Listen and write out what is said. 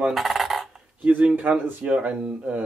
Man hier sehen kann, ist hier ein